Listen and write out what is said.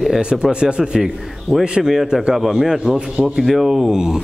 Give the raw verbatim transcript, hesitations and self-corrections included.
Esse é o processo T I G. O enchimento e acabamento, vamos supor que deu.